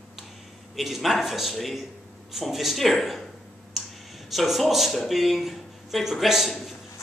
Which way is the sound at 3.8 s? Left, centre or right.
Centre.